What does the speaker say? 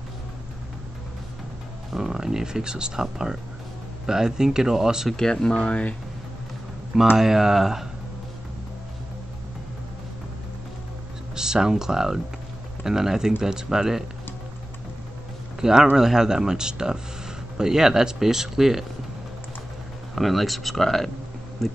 Oh, I need to fix this top part. But I think it'll also get my SoundCloud, and then I think that's about it. Because I don't really have that much stuff. But yeah, that's basically it. Comment, like, subscribe.